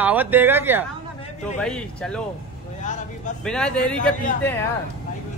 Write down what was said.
दावत देगा क्या? तो भाई चलो तो यार अभी बस बिना देरी के पीते हैं यार।